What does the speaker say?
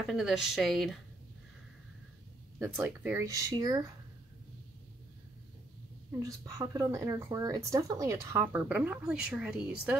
Into this shade that's like very sheer and just pop it on the inner corner. It's definitely a topper, but I'm not really sure how to use this.